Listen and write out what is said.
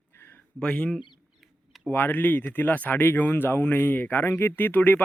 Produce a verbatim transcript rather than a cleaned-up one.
बहीण वारली तर तिला साडी घेऊन जाऊ नये, कारण की ती थोडी.